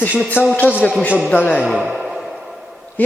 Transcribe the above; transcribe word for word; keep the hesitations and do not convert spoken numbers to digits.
Jesteśmy cały czas w jakimś oddaleniu.